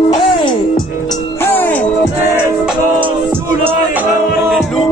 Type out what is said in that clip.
¡Hey! ¡Hey! 3, 2, 1.